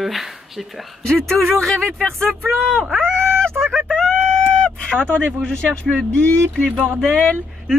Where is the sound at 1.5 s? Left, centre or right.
Centre.